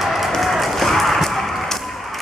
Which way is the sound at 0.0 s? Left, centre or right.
Centre.